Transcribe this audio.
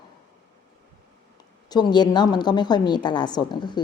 ช่วงเย็นเนาะมันก็ไม่ค่อยมีตลาดสดก็คือ